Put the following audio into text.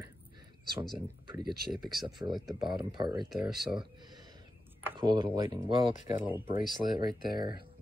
This one's in pretty good shape except for like the bottom part right there. So cool little lightning whelk, got a little bracelet right there.